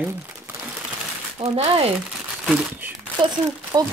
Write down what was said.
Oh no. Spinach. Got some. Oh.